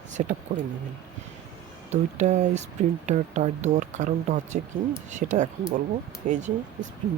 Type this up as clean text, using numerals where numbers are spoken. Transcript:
Set up করে নেবেন। তো এটা স্প্রিংটা টাইট দেওয়ার কারণটা হচ্ছে কি সেটা এখন বলবো। এই যে স্প্রিং।